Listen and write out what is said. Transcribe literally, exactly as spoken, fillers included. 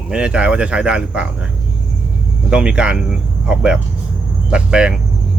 ไม่แน่ใจว่าจะใช้ได้หรือเปล่านะ มันต้องมีการออกแบบ ดัดแปลง